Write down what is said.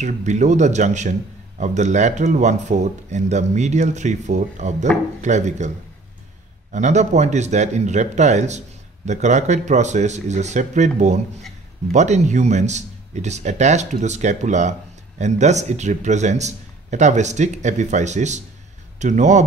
Below the junction of the lateral 1/4 and the medial 3/4 of the clavicle. Another point is that in reptiles, the coracoid process is a separate bone, but in humans, it is attached to the scapula and thus it represents atavistic epiphysis. To know